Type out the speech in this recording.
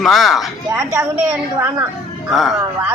கேட்டா கூட எனக்கு வேணாம்.